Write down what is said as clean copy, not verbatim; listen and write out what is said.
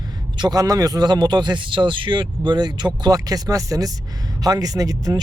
Çok anlamıyorsunuz. Zaten motor sesi çalışıyor. Böyle çok kulak kesmezseniz hangisine gittiğini.